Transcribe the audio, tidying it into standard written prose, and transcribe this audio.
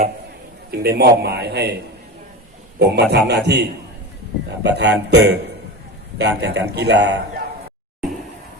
จึงได้มอบหมายให้ ผมมาทำหน้าที่ ประธานเปิด การแข่งขันกีฬา